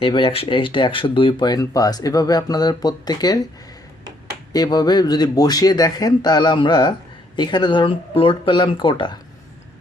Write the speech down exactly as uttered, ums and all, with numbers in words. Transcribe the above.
এবার একশো এইটা একশো দুই পয়েন্ট পাঁচ। এভাবে আপনাদের প্রত্যেকের এভাবে যদি বসিয়ে দেখেন, তাহলে আমরা এখানে ধরুন প্লট পেলাম কটা।